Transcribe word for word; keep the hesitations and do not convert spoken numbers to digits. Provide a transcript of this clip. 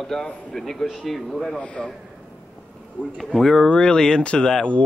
De négocier une nouvelle entente. We were really into that war.